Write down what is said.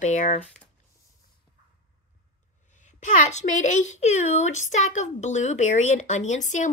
Bear. Patch made a huge stack of blueberry and onion sandwiches.